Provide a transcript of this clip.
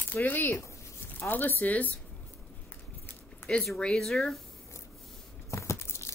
Literally, all this is, is razor.